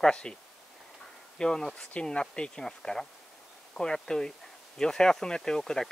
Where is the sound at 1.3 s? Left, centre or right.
Centre.